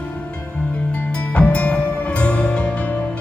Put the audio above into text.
(no speech)